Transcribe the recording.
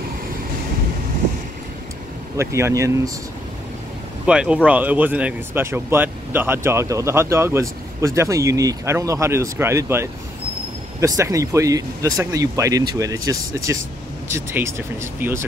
I like the onions. But overall, it wasn't anything special. But the hot dog, though, the hot dog was definitely unique. I don't know how to describe it, but the second that you bite into it, it just tastes different. It just feels different.